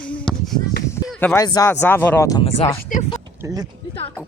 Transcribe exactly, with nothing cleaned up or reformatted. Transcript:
Давай за, за воротами, за. Літак.